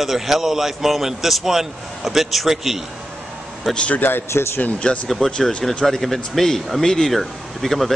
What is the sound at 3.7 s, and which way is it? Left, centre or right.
Speech, left.